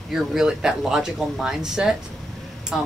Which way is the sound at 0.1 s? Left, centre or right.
Centre.